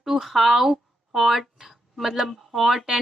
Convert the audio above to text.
To how hot, मतलब hot.